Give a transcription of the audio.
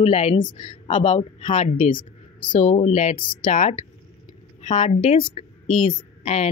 Lines about hard disk. So let's start. Hard disk is an